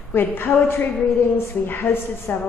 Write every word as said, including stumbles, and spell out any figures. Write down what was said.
We had poetry readings, we hosted several.